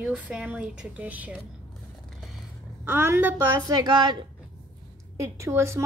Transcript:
New family tradition. On the bus, I got into a small